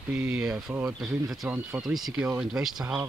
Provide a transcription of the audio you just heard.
Ich bin vor etwa 25, vor 30 Jahren in die Westsahara.